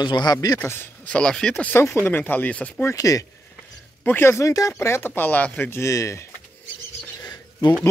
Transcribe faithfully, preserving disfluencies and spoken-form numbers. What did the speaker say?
Os wahhabitas, salafitas, são fundamentalistas. Por quê? Porque eles não interpretam a palavra de, do, do